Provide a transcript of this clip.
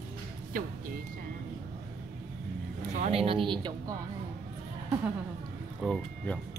Chủ chị sao? Số này nó thì chủ con. Ừ, yeah.